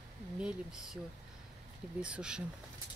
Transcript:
Мелим все и высушим.